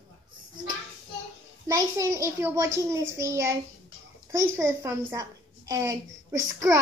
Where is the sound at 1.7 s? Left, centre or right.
Centre.